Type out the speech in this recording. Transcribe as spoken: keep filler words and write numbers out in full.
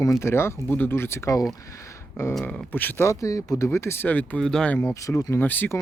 Коментарях. Буде дуже цікаво е, почитати, подивитися. Відповідаємо абсолютно на всі коментарі.